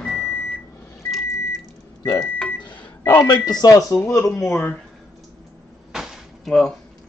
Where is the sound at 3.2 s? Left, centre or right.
Left.